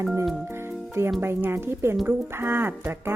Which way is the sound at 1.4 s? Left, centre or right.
Right.